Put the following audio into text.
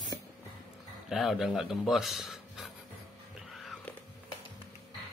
Ya udah nggak gembos.